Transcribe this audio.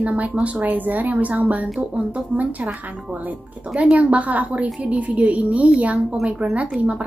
Niacinamide Moisturizer yang bisa membantu untuk mencerahkan kulit gitu. Dan yang bakal aku review di video ini yang pomegranate 5%